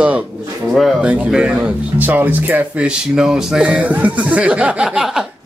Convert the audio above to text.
Up. For real. Thank you very much. Charlie's Catfish, you know what I'm saying?